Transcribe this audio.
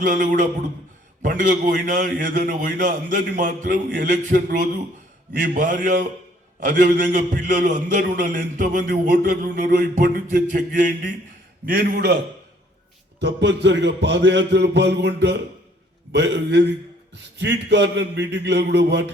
కూడా అప్పుడు పండుగకు పోయినా ఏదైనా పోయినా అందరినీ మాత్రం ఎలక్షన్ రోజు మీ భార్య అదేవిధంగా పిల్లలు అందరూ ఉండాలి. ఎంతమంది ఓటర్లు ఉన్నారో ఇప్పటి నుంచే చెక్ చేయండి. నేను కూడా తప్పనిసరిగా పాదయాత్రలో పాల్గొంటా, స్ట్రీట్ కార్నర్ మీటింగ్లో కూడా.